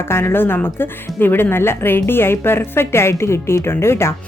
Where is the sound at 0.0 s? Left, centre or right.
Left.